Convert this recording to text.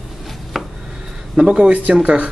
На боковых стенках